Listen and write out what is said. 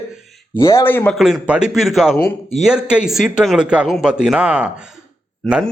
ஏழை மக்களின் படிப்பிற்காகவும் இயற்கை சீற்றங்களுக்காகவும் பார்த்தீங்கன்னா.